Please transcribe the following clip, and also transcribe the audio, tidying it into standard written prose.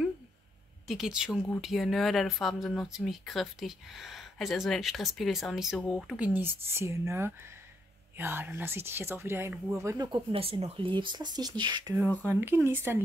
Dir geht's schon gut hier, ne? Deine Farben sind noch ziemlich kräftig. Also dein Stresspegel ist auch nicht so hoch. Du genießt es hier, ne? Ja, dann lasse ich dich jetzt auch wieder in Ruhe. Wollte nur gucken, dass du noch lebst. Lass dich nicht stören. Genieß dein